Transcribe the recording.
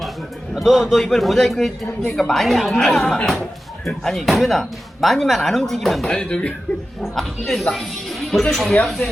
너 이번에 모자이크 해줄 테니까 많이 움직이지 마. 아니, 규현아, 많이만 안 움직이면 돼. 아니 저기. 아, 근데 나 버젓이 대학생.